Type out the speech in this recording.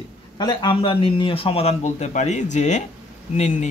তাহলে আমরা নির্ণীয় সমাধান বলতে পারি যে নির্ণীয়।